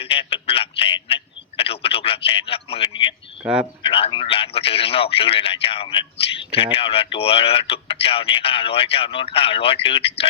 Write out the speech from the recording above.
แค่หลักแสนนะกระถูกกระถูกหลักแสนหลักหมื่นเงี้ย ครับ ร้านก็ซื้อข้างนอกซื้อหลายๆเจ้าไง ครับ เจ้าละตัวเจ้านี้500เจ้าโน้น500ซื้อ